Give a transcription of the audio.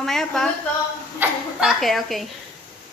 Mamaya pa. Okay.